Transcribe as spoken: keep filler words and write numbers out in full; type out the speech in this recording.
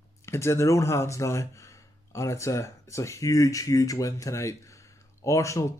It's in their own hands now, and it's a it's a huge, huge win tonight. Arsenal.